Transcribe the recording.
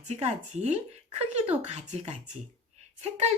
가지가지, 크기도 가지가지, 색깔.